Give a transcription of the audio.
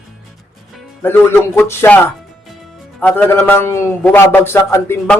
Nalulungkot siya. At talaga namang bumabagsak ang timbang.